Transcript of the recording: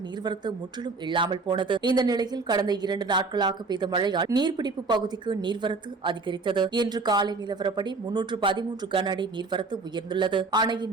நீர்வரத்து முற்றிலும் இல்லாமல் போனது. இந்த நிலையில் கடந்த 2 நாட்களாக பெய்த மழையால் நீர்பிடிப்பு பகுதிக்கு நீர்வரத்து அதிகரித்தது. இன்று காலை நிலவரப்படி 313 கன அடி நீர்வரத்து உயர்ந்துள்ளது. அணையின்